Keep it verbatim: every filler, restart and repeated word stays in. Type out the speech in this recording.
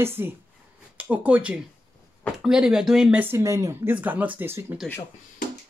Mercy Okoji, where they were doing Mercy menu. This groundnut, they sweet me to shop.